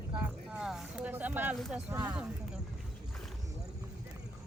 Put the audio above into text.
कसं मालूच असतो ना तुमचा तो.